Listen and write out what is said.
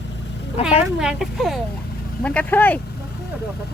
เอาใส่ มันเหมือนกระเทยอะ เหมือนกระเทย